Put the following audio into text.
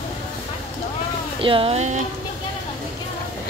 Yuav.